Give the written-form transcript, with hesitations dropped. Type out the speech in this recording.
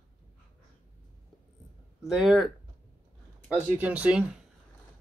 There, as you can see.